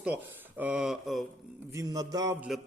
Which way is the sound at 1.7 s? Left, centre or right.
Centre.